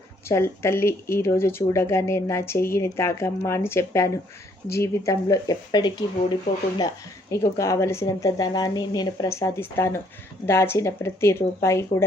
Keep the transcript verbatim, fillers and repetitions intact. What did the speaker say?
చల్ తల్లి ఈరోజు చూడగానే నా చెయ్యిని తాకమ్మా అని చెప్పాను. జీవితంలో ఎప్పటికీ ఓడిపోకుండా నీకు కావలసినంత ధనాన్ని నేను ప్రసాదిస్తాను. దాచిన ప్రతి రూపాయి కూడా.